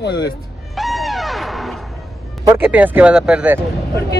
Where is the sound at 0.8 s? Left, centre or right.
Centre.